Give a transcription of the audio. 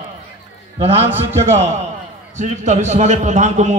ପ୍ରଧାନ ଶିକ୍ଷକ ଶ୍ରୀଯୁକ୍ତ ଭୀଷ୍ମଦେବ ପ୍ରଧାନଙ୍କୁ ମୁଁ।